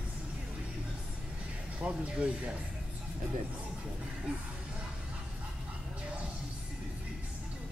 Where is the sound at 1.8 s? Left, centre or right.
Right.